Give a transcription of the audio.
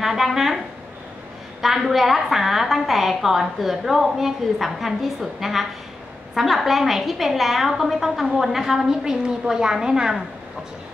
ดังนั้น การดูแลรักษาตั้งแต่ก่อนเกิดโรคเนี่ยคือสำคัญที่สุดนะคะ สำหรับแปลงไหนที่เป็นแล้วก็ไม่ต้องกังวลนะคะ วันนี้ปริมมีตัวยาแนะนำโอเค